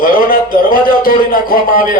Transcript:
ઘરોના દરવાજા તોડી નાખવામાં આવ્યા.